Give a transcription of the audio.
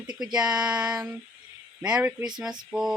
Ko dyan. Merry Christmas po.